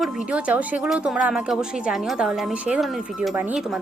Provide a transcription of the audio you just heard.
Video চাও সেগুলোও তোমরা আমাকে অবশ্যই জানিও, তাহলে আমি সেই ধরনের ভিডিও বানিয়ে তোমাদের।